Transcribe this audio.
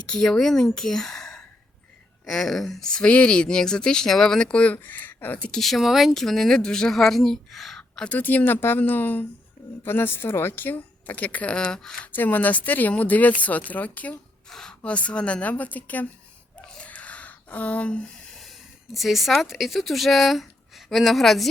Такі ялиноньки своєрідні, екзотичні, але вони коли такі ще маленькі, вони не дуже гарні. А тут їм, напевно, понад 100 років, так як цей монастир йому 900 років. Благословене небо таке. Цей сад. І тут уже виноград.